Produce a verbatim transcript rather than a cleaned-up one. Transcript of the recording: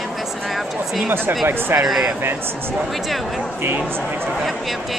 Campus, and I often see a You must have like big group of them. Saturday events and stuff. We do. And games and things like that. Yep, we have games.